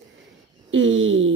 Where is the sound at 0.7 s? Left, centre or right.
Right.